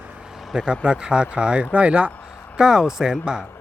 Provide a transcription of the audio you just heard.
นะครับราคาขายไร่ละ 900,000 บาท